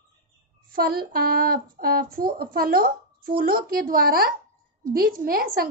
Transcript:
फलों फूलों के द्वारा बीज में।